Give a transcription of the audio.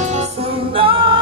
So.